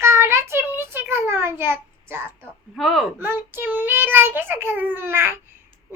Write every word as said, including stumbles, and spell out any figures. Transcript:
कावळा चिमणीच्या घरामध्ये जातो. हो. मग चिमणी लगेच घर नाही.